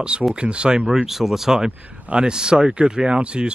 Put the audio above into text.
Walking the same routes all the time, and it's so good being able to use